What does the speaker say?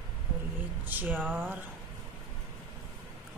और ये 4।